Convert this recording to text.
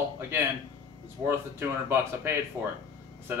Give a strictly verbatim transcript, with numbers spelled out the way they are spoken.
Again, it's worth the two hundred bucks I paid for it. I said